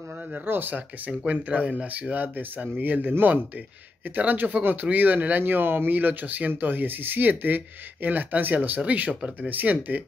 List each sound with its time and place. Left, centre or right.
0.5 s speech: right